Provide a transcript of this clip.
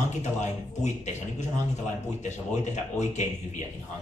Hankintalain puitteissa, nykyisen hankintalain puitteissa voi tehdä oikein hyviäkin.